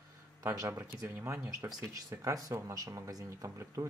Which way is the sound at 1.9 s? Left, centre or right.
Right.